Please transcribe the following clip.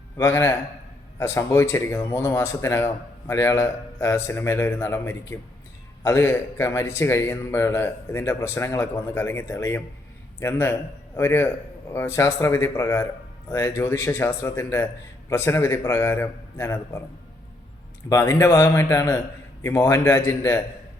അപ്പോൾ അങ്ങനെ സംഭവിച്ചിരിക്കുന്നു. 3 മാസത്തിനകം മലയാള സിനിമയിലെ ഒരു നടൻ മരിക്കും. അത് മരിച്ചു കഴിയുമ്പോൾ ഇതിന്റെ പ്രശ്നങ്ങളൊക്കെ വന്ന് കലങ്ങി തെളിയും എന്ന് ഒരു ശാസ്ത്രവിധി പ്രകാരം, അതായത് ജ്യോതിഷ ശാസ്ത്രത്തിന്റെ പ്രശ്നവിധി പ്രകാരം ഞാനത് പറഞ്ഞു. അപ്പോൾ അതിന്റെ ഭാഗമായിട്ടാണ് ഈ മോഹൻരാജിന്റെ